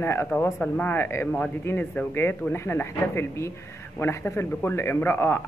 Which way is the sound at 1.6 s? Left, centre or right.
Left.